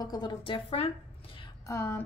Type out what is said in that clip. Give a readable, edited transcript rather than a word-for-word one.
Look a little different.